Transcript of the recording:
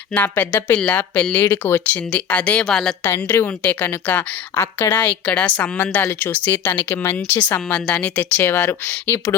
నా పెద్ద పిల్ల పెళ్ళీడికి వచ్చింది. అదే వాళ్ళ తండ్రి ఉంటే కనుక అక్కడ ఇక్కడ సంబంధాలు చూసి తనకి మంచి సంబంధాన్ని తెచ్చేవారు. ఇప్పుడు.